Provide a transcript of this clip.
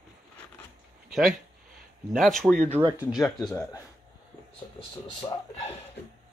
Okay, and that's where your direct inject is at. Set this to the side.